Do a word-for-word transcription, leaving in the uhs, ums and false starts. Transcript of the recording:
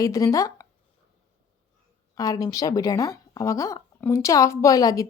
ಐದರಿಂದ ಆರು ನಿಮಿಷ ಬಿಡೋಣ. ಆವಾಗ ಮುಂಚೆ ಹಾಫ್ ಬಾಯ್ಲ್ ಆಗಿತ್ತು.